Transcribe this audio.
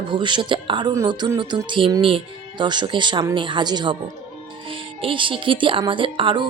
ভবিষ্যতে আরও নতুন নতুন থিম নিয়ে দর্শকের সামনে হাজির হব। এই স্বীকৃতি আমাদের আরও।